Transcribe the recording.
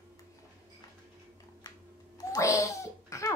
Wee! Ow.